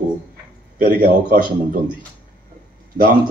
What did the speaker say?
పెరిగే అవకాశం ఉంటుంది. దాంతో.